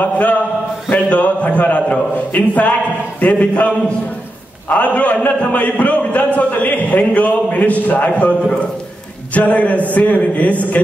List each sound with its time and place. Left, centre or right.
0.0 s a man's voice: left